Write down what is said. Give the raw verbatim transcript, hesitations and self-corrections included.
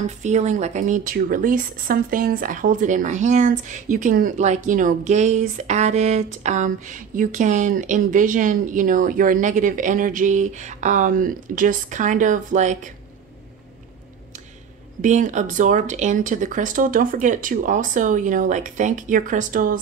Feeling like I need to release some things, I hold it in my hands. You can like, you know, gaze at it. Um, you can envision, you know, your negative energy, um, just kind of like being absorbed into the crystal. Don't forget to also, you know, like thank your crystals.